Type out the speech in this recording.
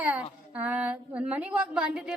ಒಂದ್ ಮನಿಗ್ ಹೋಗಿ ಬಂದಿದ್ದಿ.